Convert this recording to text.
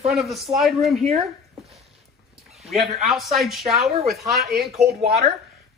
Front of the slide room here, we have your outside shower with hot and cold water.